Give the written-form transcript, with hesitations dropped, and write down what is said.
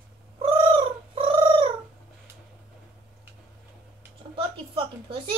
Jump up, you fucking pussy.